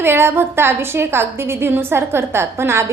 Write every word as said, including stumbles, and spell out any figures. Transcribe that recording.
वेळा भक्त अभिषेक अगदी विधीनुसार करतात, पण.